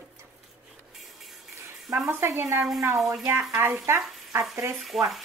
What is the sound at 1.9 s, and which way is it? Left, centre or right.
Speech, right.